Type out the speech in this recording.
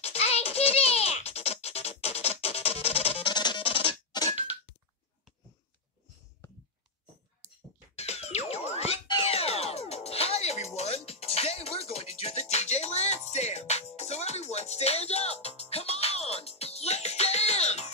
I did it! Yeah! Hi everyone! Today we're going to do the DJ Lance dance. So everyone stand up. Come on, let's dance!